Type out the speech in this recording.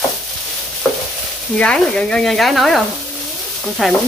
Gái nghe gái nói không? Con thèm.